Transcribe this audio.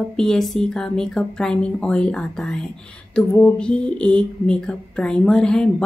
PSC का makeup priming oil आता है, तो वो भी एक मेकअप प्राइमर है।